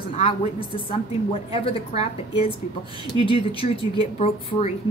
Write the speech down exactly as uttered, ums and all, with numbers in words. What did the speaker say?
An eyewitness to something, whatever the crap it is, people. You do the truth, you get broke free.